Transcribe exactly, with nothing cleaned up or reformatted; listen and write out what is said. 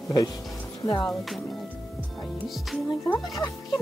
Nice. They're all looking at me like, are you stealing them? I'm like, I'm a freaking